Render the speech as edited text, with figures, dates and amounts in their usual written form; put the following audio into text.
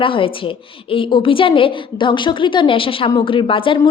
হয়েছে। এই অভিযানে ধ্বংসকৃত নেশা সামগ্রীর বাজার।